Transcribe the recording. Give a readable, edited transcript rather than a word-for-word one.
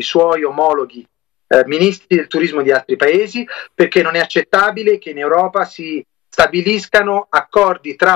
Suoi omologhi ministri del turismo di altri paesi, perché non è accettabile che in Europa si stabiliscano accordi tra